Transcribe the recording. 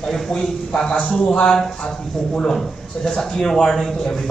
Kayo po'y kakasuhan at ikukulong. So that's a clear warning to everybody.